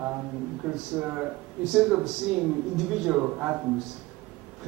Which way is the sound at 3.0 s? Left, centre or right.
Centre.